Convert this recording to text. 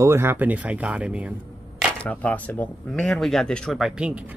What would happen if I got it, man? It's not possible. Man, we got destroyed by pink.